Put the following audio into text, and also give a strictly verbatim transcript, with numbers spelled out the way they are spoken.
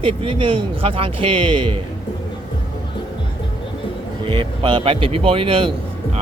ติดนิดนึงเข้าทางเค เคเปิดไปติดพี่โบนิดนึง